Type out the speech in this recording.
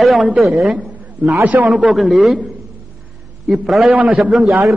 ప్రళయం అంటే నాశం అనుకోకండి. ఈ ప్రళయం అన్న శబ్దం జాగ్రత్త.